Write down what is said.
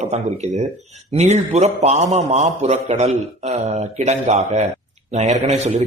தான் குறிக்குது. நீள்புற பாம மா புறக்கடல் கிடங்காக, நான் ஏற்கனவே சொல்லியிருக்கேன்.